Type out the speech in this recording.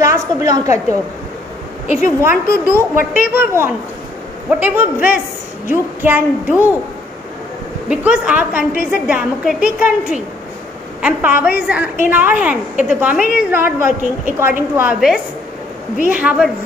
Class को belong करते हो। If you want to do whatever want, whatever wish, you can do, because our country is a democratic country and power is in our hand. If the government is not working according to our wish, we have a